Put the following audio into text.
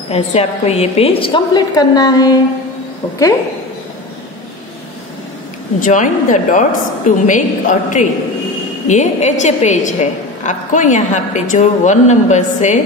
ऐसे आपको ये पेज कंप्लीट करना है। Okay, join the dots to make a tree. ये HA page है। आपको यहाँ पे जो 1 नंबर से।